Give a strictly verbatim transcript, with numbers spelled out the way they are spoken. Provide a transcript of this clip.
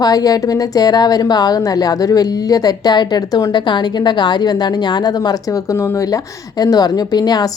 സ്വാഭാവികമായിട്ട് പിന്നെ ചേരാ വരുമ്പോൾ ആകുന്നതല്ലേ, അതൊരു വലിയ തെറ്റായിട്ട് എടുത്തുകൊണ്ട് കാണിക്കേണ്ട കാര്യം എന്താണ്, ഞാനത് മറച്ചു വെക്കുന്നൊന്നുമില്ല എന്ന് പറഞ്ഞു. പിന്നെ.